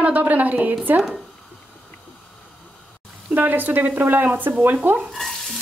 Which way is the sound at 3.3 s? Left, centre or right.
Right.